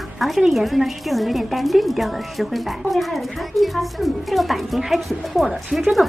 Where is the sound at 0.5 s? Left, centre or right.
Centre.